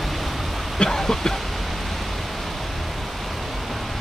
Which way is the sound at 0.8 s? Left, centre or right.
Centre.